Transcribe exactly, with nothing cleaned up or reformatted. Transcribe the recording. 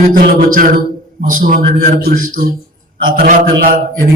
జీవితంలోకి వచ్చాడు మధుసూదన్ రెడ్డి గారి కృషితో. ఆ తర్వాత ఎలా ఎదిగాడు.